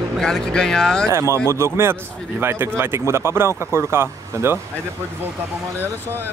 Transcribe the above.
O cara que ganhar. É, muda o documento. Ele vai ter que mudar pra branco a cor do carro, entendeu? Aí depois de voltar pra amarelo é só.